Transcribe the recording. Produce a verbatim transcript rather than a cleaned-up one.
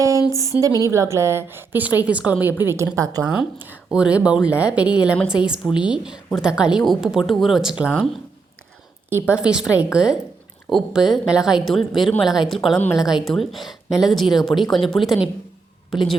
Friends, இந்த mini விலாகில் fish fry, fish குழம்பு எப்படி வைக்கணும்னு பார்க்கலாம். ஒரு பவுலில் பெரிய லெமன் சைஸ் புளி, ஒரு தக்காளி, உப்பு போட்டு ஊற வச்சுக்கலாம். இப்போ ஃபிஷ் ஃப்ரைக்கு உப்பு, மிளகாய்த்தூள், வெறும் மிளகாய்த்தூள், குழம்பு மிளகாய்த்தூள், மிளகு ஜீரக பொடி, கொஞ்சம் புளி தண்ணி பிழிஞ்சு.